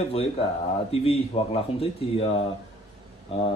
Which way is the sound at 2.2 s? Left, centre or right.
Left.